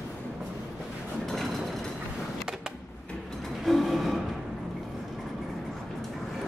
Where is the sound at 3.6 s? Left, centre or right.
Centre.